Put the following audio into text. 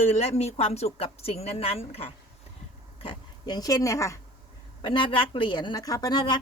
และมีความสุขกับสิ่งนั้นๆค่ะ ค่ะ อย่างเช่นเนี่ยค่ะ ป้านาฏรักเหรียญนะคะป้านาฏรัก